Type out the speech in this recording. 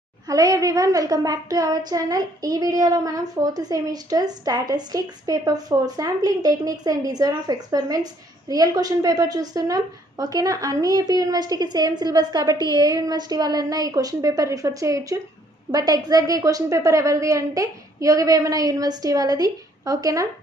Hello everyone, welcome back to our channel. ఈ వీడియోలో మనం fourth semester statistics paper 4 sampling techniques and design of experiments real question paper చూస్తున్నాం. ఓకేనా? అన్ని AP యూనివర్సిటీకి సేమ్ సిలబస్ కాబట్టి ఏ యూనివర్సిటీ వాళ్ళన్నా ఈ question paper refer చేయొచ్చు. బట్ ఎగ్జాక్ట్గా ఈ క్వశ్చన్ పేపర్ ఎవరిది అంటే యోగి వేమన యూనివర్సిటీ వాళ్ళది. ఓకేనా?